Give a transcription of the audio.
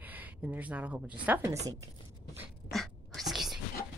And there's not a whole bunch of stuff in the sink. Excuse me.